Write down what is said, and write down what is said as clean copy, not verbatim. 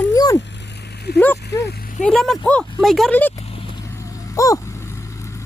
Onion. Look, may laman. Oh, may garlic. Oh.